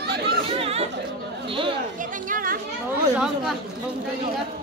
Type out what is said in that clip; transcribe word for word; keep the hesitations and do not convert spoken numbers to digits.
Chị ta nhớ là.